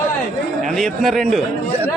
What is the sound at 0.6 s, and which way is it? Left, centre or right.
Speech, centre.